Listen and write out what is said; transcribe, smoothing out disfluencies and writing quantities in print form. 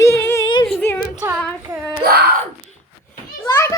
Bizim takım. Like.